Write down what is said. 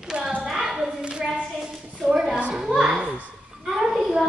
Well, that was interesting. Sorta. What? I don't think you